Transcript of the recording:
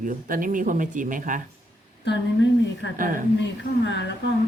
อยู่ ตอนนี้มีคนมาจีบไหมคะ ตอนนี้ไม่มีค่ะตอนนี้มีเข้ามาแล้วก็